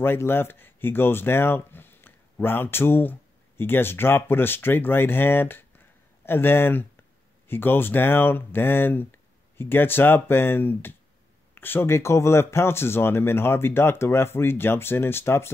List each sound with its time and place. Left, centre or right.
0.0 s speech: left